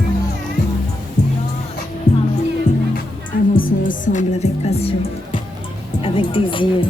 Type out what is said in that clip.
Avançons ensemble avec passion, avec désir.